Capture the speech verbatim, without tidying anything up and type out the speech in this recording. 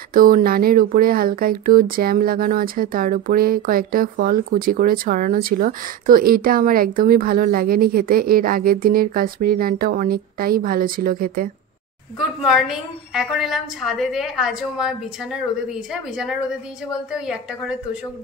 তো নানের উপরে হালকা একটু জ্যাম লাগানো আছে, তার উপরে কয়েকটা ফল কুচি করে ছড়ানো ছিল। তো এটা আমার একদমই ভালো লাগেনি খেতে। এর আগের দিনের কাশ্মীরি নানটা অনেকটাই ভালো ছিল খেতে। গুড মর্নিং, এখন এলাম ছাদে দিয়ে। আজও মা বিছানা রোদে দিয়েছে। বিছানা রোদে দিয়েছে বলতে ওই একটা ঘরে তোষক।